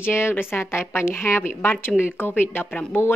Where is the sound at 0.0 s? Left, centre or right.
Left.